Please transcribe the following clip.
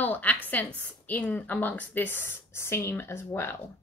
Accents in amongst this seam as well.